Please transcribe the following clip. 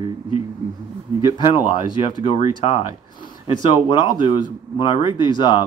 You get penalized. You have to go retie. And so what I'll do is when I rig these up,